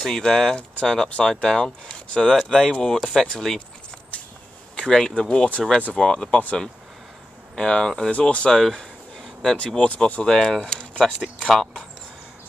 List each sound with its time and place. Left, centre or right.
0.0 s speech: centre
0.6 s speech: left
4.7 s speech: centre
7.5 s speech: centre
8.1 s speech: left
8.5 s a sound: centre
9.8 s speech: left
10.2 s speech: centre